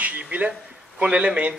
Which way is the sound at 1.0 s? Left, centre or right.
Right.